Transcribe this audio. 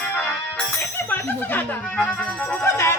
এ কি বলতেছো দাদা? ওগো।